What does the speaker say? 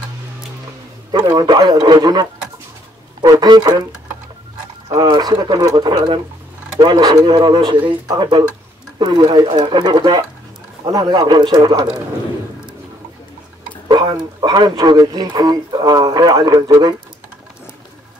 In aan ducada aan xoojino oo diinkan sida ka muuqata ficlan waa la sheegay, horaa loo sheegay, aqbal inuu yahay ayaa ka muuqda. Allah naga aqbalo insha Allah tacaala. Waxaan joogay diinkii reer Cali baan joogay.